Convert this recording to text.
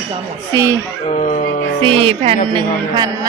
สี่แผ่น 1,000 นะ